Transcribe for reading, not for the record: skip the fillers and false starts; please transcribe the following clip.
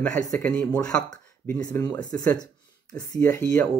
محل سكني ملحق بالنسبة للمؤسسات السياحية.